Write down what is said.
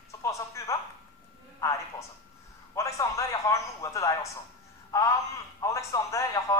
Så pose og kube er i posen. Og Alexander, jeg har noe til deg også. Alexander, jeg har.